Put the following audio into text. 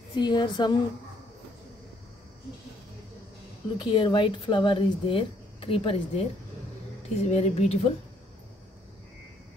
See here some, look here, white flower is there, creeper is there. It is very beautiful.